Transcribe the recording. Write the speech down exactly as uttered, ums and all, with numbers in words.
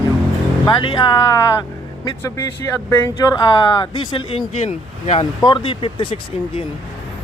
Bali, ah, Mitsubishi Adventure ah, diesel engine. Yan, four D fifty-six engine.